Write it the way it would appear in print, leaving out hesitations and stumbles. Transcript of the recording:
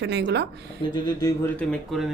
এগুলো। আপনি যদি 2 ভরিতে মেক করে।